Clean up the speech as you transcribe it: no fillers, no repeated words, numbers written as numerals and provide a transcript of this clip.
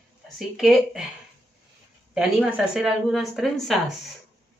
Así que, ¿te animas a hacer algunas trenzas?